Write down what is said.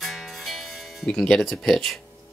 We can get it to pitch.